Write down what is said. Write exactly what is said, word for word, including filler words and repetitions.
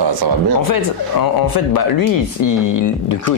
Ça va bien. En fait, en, en fait, bah lui, il, du coup,